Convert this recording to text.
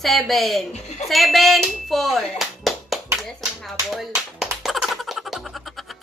7. 7, 4. Yes, mahabol.